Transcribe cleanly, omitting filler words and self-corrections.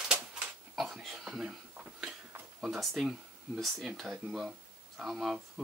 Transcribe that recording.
Auch nicht. Nee. Und das Ding misst eben halt nur, sagen wir mal,